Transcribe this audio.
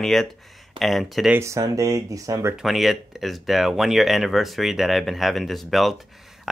20th. And today, Sunday, December 20th, is the 1 year anniversary that I've been having this belt.